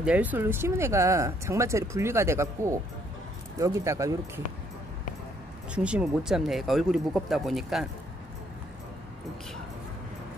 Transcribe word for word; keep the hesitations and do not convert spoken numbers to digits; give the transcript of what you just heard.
넬솔로 심은 애가 장마철에 분리가 돼갖고 여기다가 이렇게 중심을 못 잡네. 애가 얼굴이 무겁다 보니까 이렇게.